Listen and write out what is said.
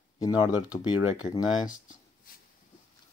In order to be recognized.